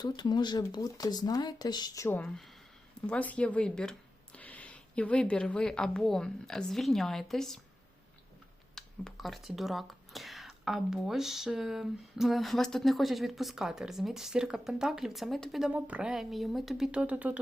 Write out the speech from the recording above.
Тут може бути, знаєте що? У вас є вибір. І вибір: ви або звільняєтесь, по карті дурак, або ж ну, вас тут не хочуть відпускати, розумієте? Шестірка пентаклів — це ми тобі дамо премію, ми тобі то-то, то-то.